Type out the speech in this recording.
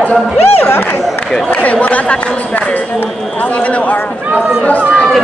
Woo! Okay. Good. Okay, well that's actually better. Even though our